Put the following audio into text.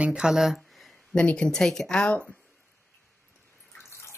In colour. Then you can take it out.